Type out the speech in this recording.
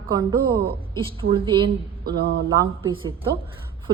ಹಾಕ್ಕೊಂಡು ಇಷ್ಟು ಉಳ್ದು ಏನು ಲಾಂಗ್ ಪೀಸ್ ಇತ್ತು.